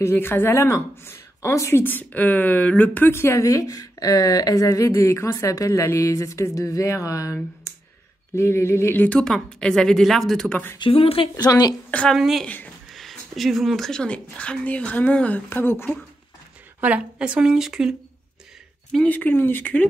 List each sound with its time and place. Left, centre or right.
0.1 s speech: left
1.8 s speech: left
3.1 s speech: left
8.4 s speech: left
8.9 s speech: left
9.2 s speech: centre
11.3 s speech: left
12.2 s speech: centre; by 15.4 s left
15.5 s speech: left
16.8 s speech: centre
19.0 s speech: left